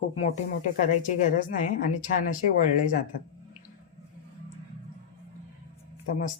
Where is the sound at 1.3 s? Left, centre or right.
Left.